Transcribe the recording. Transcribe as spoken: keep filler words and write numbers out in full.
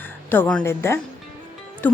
ತೊಗೊಂಡಿದ್ದೆ.